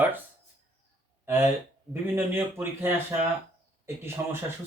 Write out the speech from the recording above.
বিভিন্ন নিয়োগ পরীক্ষায় আসা একটি সমস্যা।